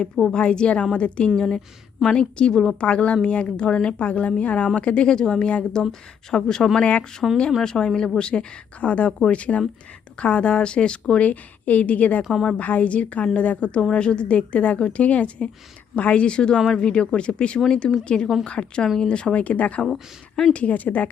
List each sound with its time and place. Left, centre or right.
0.0 s speech: centre
0.3 s speech: centre
1.4 s speech: centre
7.2 s speech: centre
7.6 s speech: centre
11.1 s speech: left
19.9 s speech: centre
20.5 s speech: left